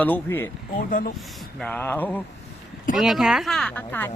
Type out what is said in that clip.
ลุพี่ โอ้ตะลุหนาว เป็นไงคะ ค่ะ อากาศ